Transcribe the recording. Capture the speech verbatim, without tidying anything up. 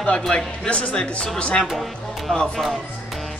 Like, like this is like a super sample of uh,